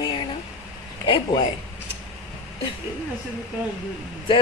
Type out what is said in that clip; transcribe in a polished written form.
Here now. Hey boy.